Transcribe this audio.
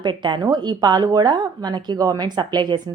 పెట్టాను. ఈ పాలు కూడా మనకి గవర్నమెంట్ సప్లై చేసిన.